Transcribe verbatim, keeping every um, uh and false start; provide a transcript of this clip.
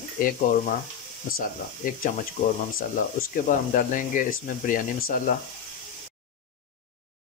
एक कौरमा मसाला, एक चम्मच कौरमा मसाला। उसके बाद हम डालेंगे इसमें बिरयानी मसाला।